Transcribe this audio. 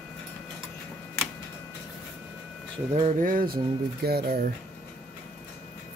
So there it is, and we've got our